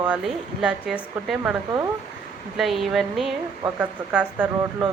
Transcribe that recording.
ఇలా చేసుకుంటే మనకు ఇట్లా ఇవన్నీ ఒక కాస్త రోట్లో.